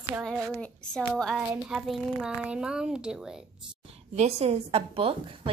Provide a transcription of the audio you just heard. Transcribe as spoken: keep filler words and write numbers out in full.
So I, so I'm having my mom do it. This is a book.